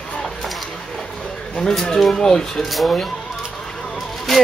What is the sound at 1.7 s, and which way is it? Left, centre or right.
Speech, centre.